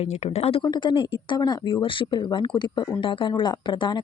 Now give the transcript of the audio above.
കഴിഞ്ഞിട്ടുണ്ട്. അതുകൊണ്ട് തന്നെ ഇത്തവണ വ്യൂവർഷിപ്പിൽ വൻ കുതിപ്പ് ഉണ്ടാകാനുള്ള പ്രധാന